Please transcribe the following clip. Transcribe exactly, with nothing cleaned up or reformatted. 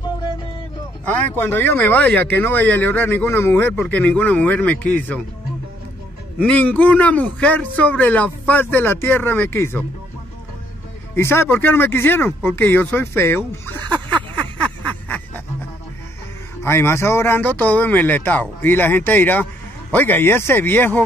Ay, cuando yo me vaya, que no vaya a llorar ninguna mujer, porque ninguna mujer me quiso. Ninguna mujer sobre la faz de la tierra me quiso. ¿Y sabe por qué no me quisieron? Porque yo soy feo. Además, ahora ando todo enmeletado. Y la gente dirá, oiga, ¿y ese viejo?